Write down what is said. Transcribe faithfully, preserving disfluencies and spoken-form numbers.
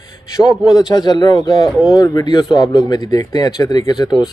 शौक़ बहुत अच्छा चल रहा होगा और वीडियोस तो आप लोग मेरी देखते हैं अच्छे तरीके से, तो।